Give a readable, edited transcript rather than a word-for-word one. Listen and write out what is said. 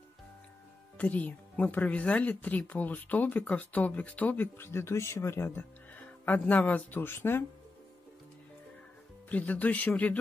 3. Мы провязали 3 полустолбика в столбик, столбик предыдущего ряда. 1 воздушная. В предыдущем ряду.